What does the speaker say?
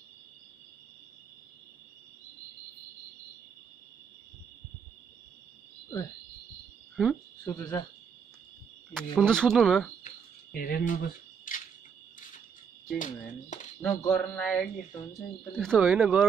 सुत्नु जा। हुन्छ, सुत्नु न। हेरेर नबस। केही हुँदैन, नगर्न लाग्यो कि यस्तो हुन्छ नि। त्यस्तो होइन।